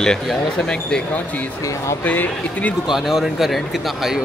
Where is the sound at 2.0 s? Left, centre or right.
Centre.